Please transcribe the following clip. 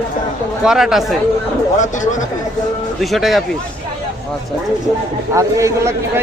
করাট আছে 200 টাকা পিস। আচ্ছা আচ্ছা। আর এইগুলা কি ভাই?